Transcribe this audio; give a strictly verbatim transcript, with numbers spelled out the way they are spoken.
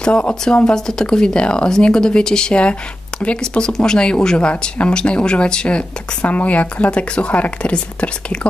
To odsyłam Was do tego wideo. Z niego dowiecie się, w jaki sposób można jej używać. A można jej używać tak samo jak lateksu charakteryzatorskiego.